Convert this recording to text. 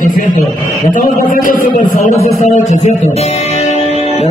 ¿Cierto? La estamos pasando súper sabroso esta noche, ¿cierto?